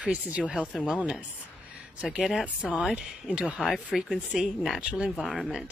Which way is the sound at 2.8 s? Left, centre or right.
Centre.